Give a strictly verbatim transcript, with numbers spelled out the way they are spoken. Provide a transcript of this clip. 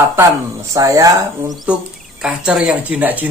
Saya untuk kacer yang jinak-jinak.